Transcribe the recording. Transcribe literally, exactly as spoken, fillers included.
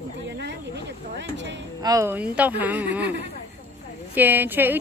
Ờ, tao hả? Chị chị.